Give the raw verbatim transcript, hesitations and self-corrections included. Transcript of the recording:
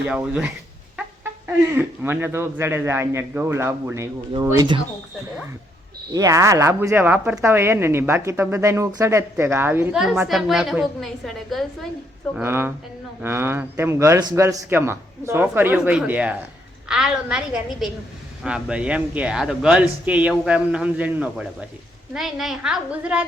આવું જોઈએ. મને તો ચડે છે અહીંયા કેવું લાંબુ નહીં એવું હોય તો. હુક સડે હો. એ હા, લાંબુ જે વાપરતા હોય એને નહીં, બાકી તો બધાને હુક ચડે જ તે કે આવી રીતનું માથામાં ગર્લ્સ ને કોઈને નાખવું. હુક નહીં સડે, ગર્લ્સ હોય ને છોકરીઓ હા. એને નો. હા, તેમ ગર્લ્સ ગર્લ્સ કેમાં છોકરીઓ કહી દે. હા. હાલો, મારી ઘરની બેન. હા ભાઈ, એમ કે આ તો ગર્લ્સ કે એવું કઈ અમને સમજણ ન પડે પછી. નહીં નહીં, હા, ગુજરાત.